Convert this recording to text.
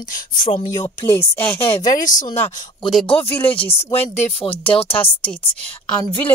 From your place. Very soon now, go dey go villages when they for Delta State and village.